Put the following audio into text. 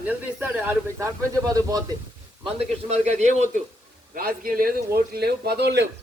నిలదీస్తాడు. ఆడు సర్పంచ్ పదవి పోద్ది. మందకృష్ణ మాదిగ అది ఏమొద్దు, రాజకీయం లేదు, ఓట్లు లేవు, పదవులు లేవు.